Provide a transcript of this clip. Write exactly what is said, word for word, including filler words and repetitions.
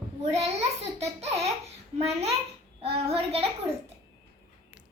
ಊರೆಲ್ಲ ಸುತ್ತತ್ತೆ, ಮನೆ ಆ, ಹೊರಗಡೆ ಕೂರುತ್ತೆ.